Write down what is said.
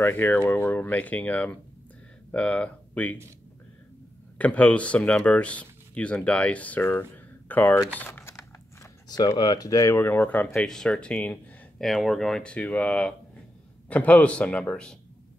Right here where we're making, we compose some numbers using dice or cards. So today we're going to work on page 13 and we're going to compose some numbers.